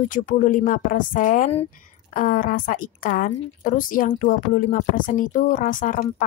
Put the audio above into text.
75% rasa ikan, terus yang 25% itu rasa rempah.